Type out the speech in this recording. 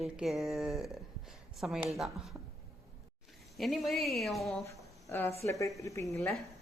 சமையல் தான். என்னை மாதிரி சில பேர் இருப்பீங்கள்ல.